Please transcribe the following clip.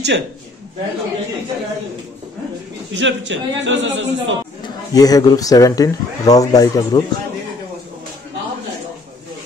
पीछे पीछे पीछे। ये है ग्रुप 17, रॉफ भाई का ग्रुप।